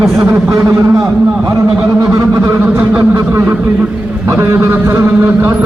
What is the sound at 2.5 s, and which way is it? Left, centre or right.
A man's voice, right.